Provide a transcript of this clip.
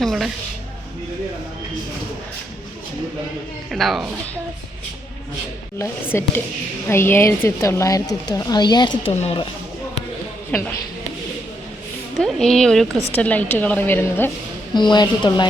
കൂടെ കേട്ടോ. ഉള്ള സെറ്റ് 5900 കണ്ടോ. ഇത് ഈ ഒരു crystal light colour വരുന്നത് 3900.